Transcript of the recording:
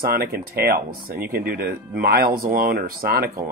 Sonic and Tails, and you can do to Miles alone or Sonic alone.